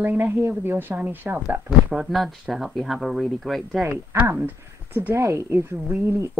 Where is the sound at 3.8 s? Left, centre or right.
Right.